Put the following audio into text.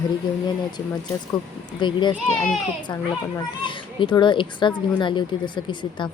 घरी घेऊन येण्याची मज्जाच खूप वेगळी असते आणि खूप चांगलं पण वाटते. मी थोडं एक्स्ट्राच घेऊन आली होती, जसं की सीताफळ.